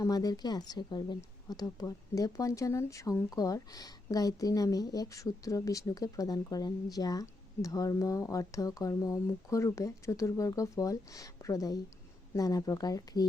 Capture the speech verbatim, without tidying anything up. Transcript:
আমাদেরকে আশ্রয় করবেন। অতঃপর দেবপঞ্চানন শঙ্কর গায়ত্রী নামে এক সূত্র বিষ্ণুকে প্রদান করেন, যা ধর্ম, অর্থ, কর্ম ও মোক্ষরূপে চতুর্বর্গ ফল প্রদায়ী। নানা প্রকার ক্রিয়া।